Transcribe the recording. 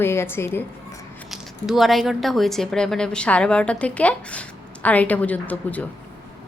হয়ে গেছে এই যে 2-2.5 ঘন্টা হয়েছে প্রায়, মানে 12:30 থেকে 2:30 পর্যন্ত পুজো।